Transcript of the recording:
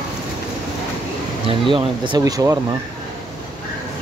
يعني اليوم أنا بدي أسوي شاورما.